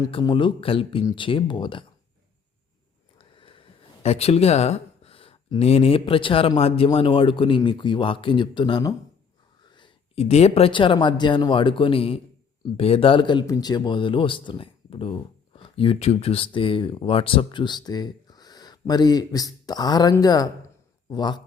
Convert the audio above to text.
ఆటంకములు కల్పించే బోధ. యాక్చువల్గా నేనే ప్రచార మాధ్యమాన్ని వాడుకొని మీకు ఈ వాక్యం చెప్తున్నానో, ఇదే ప్రచార మాధ్యమాన్ని వాడుకొని భేదాలు కల్పించే బోధలు వస్తున్నాయి. ఇప్పుడు యూట్యూబ్ చూస్తే, వాట్సాప్ చూస్తే, మరి విస్తారంగా.